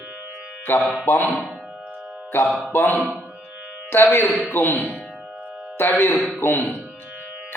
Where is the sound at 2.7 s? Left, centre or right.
Left.